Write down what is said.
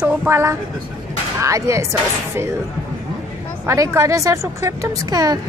Solbriller. Ej, de er så også fede. Var det ikke godt, jeg sagde, at du købte dem, skat?